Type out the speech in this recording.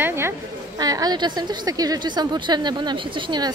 nie? Ale czasem też takie rzeczy są potrzebne, bo nam się coś nieraz